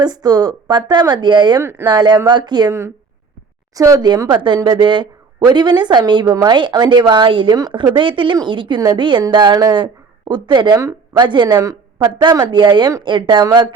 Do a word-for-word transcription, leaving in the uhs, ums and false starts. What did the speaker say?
ക്രിസ്തു. പത്താം അധ്യായം നാലാം വാക്യം. ചോദ്യം പത്തൊൻപത്. ഒരുവന് സമീപമായി അവന്റെ വായിലും ഹൃദയത്തിലും ഇരിക്കുന്നത് എന്താണ്? ഉത്തരം വചനം. പത്താം അധ്യായം എട്ടാം വാക്യം.